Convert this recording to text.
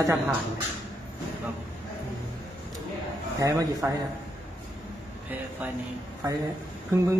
จะผ่าน ครับ แพ้มากี่ไฟต์เนี่ย แพ้ไฟต์นี้ ไฟต์เนี้ยเพิ่ง